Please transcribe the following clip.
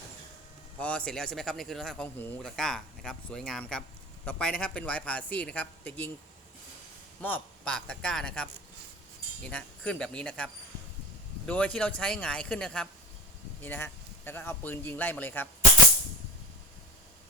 พอเสร็จแล้วใช่ไหมครับนี่คือลักษณะของหูตะกร้านะครับ สวยงามครับ ต่อไปนะครับเป็นหวายผ่าซีกนะครับ จะยิง มอบปากตะกร้านะครับ นี่นะฮะขึ้นแบบนี้นะครับ โดยที่เราใช้หงายขึ้นนะครับ นี่นะฮะแล้วก็เอาปืนยิงไล่มาเลยครับ